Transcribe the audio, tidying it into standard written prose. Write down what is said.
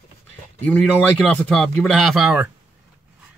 Even if you don't like it off the top, give it a half hour.